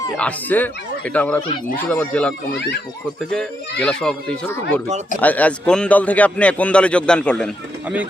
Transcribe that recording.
আসছে, এটা আমরা খুব মুর্শিদাবাদ জেলা কমিটির পক্ষ থেকে জেলা সভাপতি হিসেবে খুব গর্বিত। আজ কোন দল থেকে আপনি কোন দলে যোগদান করলেন? আমি